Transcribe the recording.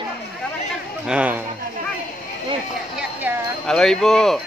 Nah. Halo Ibu.